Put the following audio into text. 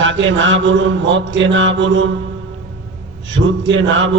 তাকে না বলুন, মদকে না বলুন, সুদকে না।